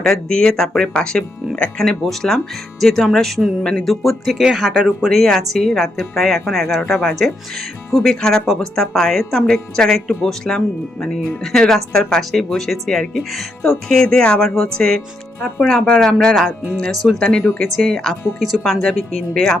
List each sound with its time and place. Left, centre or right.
0.0 s speech: centre
4.5 s speech: centre
5.0 s speech: centre
8.1 s speech: centre
17.2 s speech: centre
17.6 s speech: centre
18.9 s speech: centre